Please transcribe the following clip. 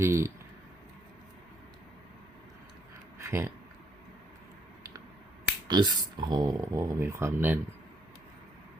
ที่ แค่ อึสโอ้โห มีความแน่น